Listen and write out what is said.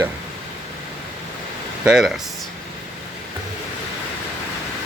Teraz.